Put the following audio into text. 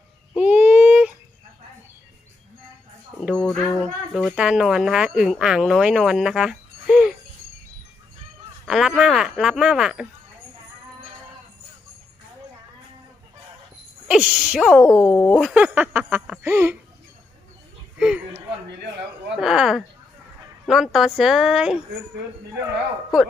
นี่ ดู ดู ดูตานอนนะคะ อึ่งอ่างน้อยนอนนะคะ อ่ะ รับมาวะ รับมาวะ อิ๊ชโอ้ ตื่นอ้วน มีเรื่องแล้วอ้วน นอนต่อเฉย ตื่น ตื่น มีเรื่องแล้ว พูด